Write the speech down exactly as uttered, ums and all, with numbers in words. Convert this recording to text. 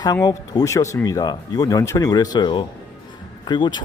상업 도시였습니다. 이건 연천이 그랬어요. 그리고.